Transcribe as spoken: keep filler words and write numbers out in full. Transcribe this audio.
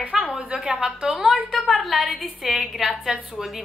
Famoso che ha fatto molto parlare di sé grazie al suo divorzio.